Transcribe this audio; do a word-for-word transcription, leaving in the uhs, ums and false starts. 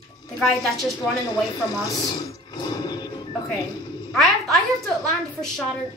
The guy that's just running away from us. Okay. I have, I have to land for Shatter.